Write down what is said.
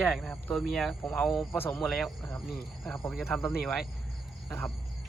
ยกนะครับ ตัวเมียผมเอาผสมหมดแล้วนะครับนี่นะครับ ผมจะทำตำหนิไว้ นะครับ